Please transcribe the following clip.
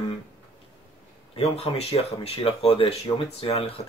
יום חמישי, 5 לחודש, יום מצוין.